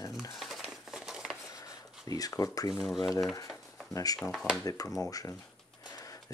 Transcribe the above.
And the Escort Premium Rather National Holiday Promotion.